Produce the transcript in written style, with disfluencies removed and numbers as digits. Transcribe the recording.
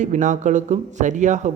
வினாக்களுக்கும் சரியாக.